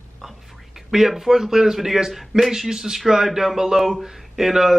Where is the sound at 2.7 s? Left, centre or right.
Centre.